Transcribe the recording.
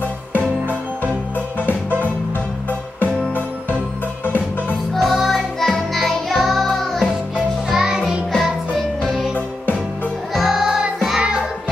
Сколько на елочке шариков цветных. Кто